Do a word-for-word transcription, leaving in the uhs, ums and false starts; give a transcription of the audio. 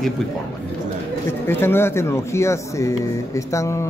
Tiempo y forma. Estas nuevas tecnologías eh, están